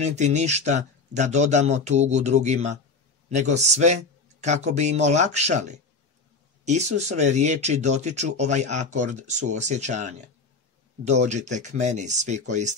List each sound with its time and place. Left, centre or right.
0.0 s speech: right